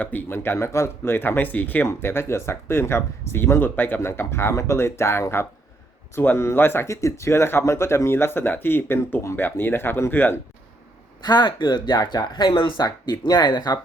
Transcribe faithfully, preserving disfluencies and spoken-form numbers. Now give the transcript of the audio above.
ติเหมือนกันมันก็เลยทำให้สีเข้ม แต่ถ้าเกิดสักตื้นครับ สีมันหลุดไปกับหนังกำพร้ามันก็เลยจางครับ ส่วนรอยสักที่ติดเชื้อนะครับ มันก็จะมีลักษณะที่เป็นตุ่มแบบนี้นะครับเพื่อนๆ ถ้าเกิดอยากจะให้มันสักติดง่ายนะครับ